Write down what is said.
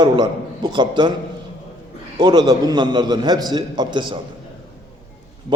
Olan bu kaptan orada bulunanlardan hepsi abdest aldı.